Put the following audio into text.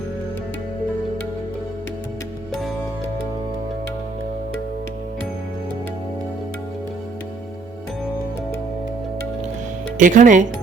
এখানে।